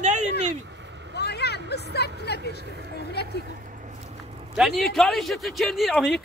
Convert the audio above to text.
نمی. باید مستر نبش کنم. یعنی یه کاریش تو کردی؟ آه، یه.